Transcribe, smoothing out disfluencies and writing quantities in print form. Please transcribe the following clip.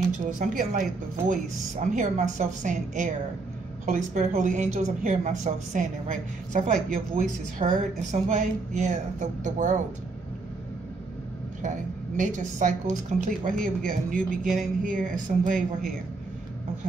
Angels. I'm getting like the voice. I'm hearing myself saying air. Holy Spirit, Holy Angels, I'm hearing myself saying it, right? So I feel like your voice is heard in some way. Yeah, the world. Okay. Major cycles complete right here. We get a new beginning here in some way right here. Okay.